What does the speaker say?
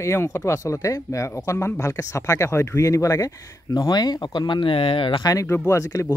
এই অংশটো আচলতে অকণমান ভালকৈ চাফাকৈ হয় ধুই আনিব লাগে, নহয় অকণমান ৰাসায়নিক দ্ৰব্য আজিকালি বহুত।